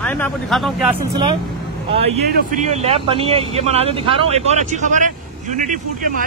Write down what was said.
आए मैं आपको दिखाता हूँ क्या सिलसिला है। ये जो फ्री लैब बनी है ये बना के दिखा रहा हूँ। एक और अच्छी खबर है, यूनिटी फूड के मालिक।